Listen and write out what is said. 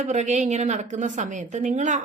പുറകെ ഇങ്ങനെ നടക്കുന്ന സമയത്ത് നിങ്ങൾ